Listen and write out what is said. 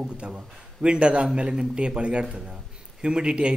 ಕುಗ್ತಾವ. Wind ಅದ ಅಂದಮೇಲೆ ನಿಮ್ಮ ಟೇಪ್ ಅಳಗಾಡ್ತದ. ಹ್ಯುಮಿಡಿಟಿ.